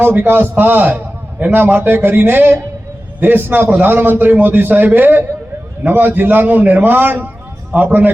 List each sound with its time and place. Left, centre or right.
0.0 s a man's voice: right